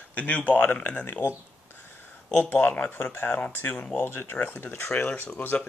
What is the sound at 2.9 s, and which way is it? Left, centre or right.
Speech, left.